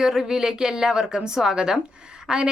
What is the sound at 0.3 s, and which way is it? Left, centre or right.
A woman's voice, right.